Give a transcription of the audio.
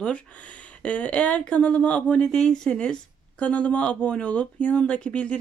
Eğer kanalıma abone değilseniz kanalıma abone olup yanındaki bildirim